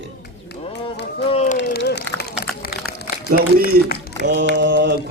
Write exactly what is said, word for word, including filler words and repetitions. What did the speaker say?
자, 우리 어.